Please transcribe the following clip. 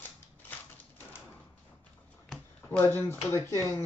Legends for the Kings,